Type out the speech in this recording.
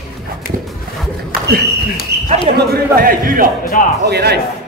はい、早い、10秒。オーケー、ナイス。